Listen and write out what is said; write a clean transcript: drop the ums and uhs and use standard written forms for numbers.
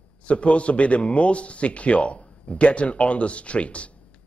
Supposed to be the most secure, getting on the street?